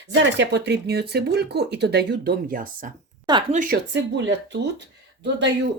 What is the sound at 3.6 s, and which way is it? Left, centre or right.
Speech, right.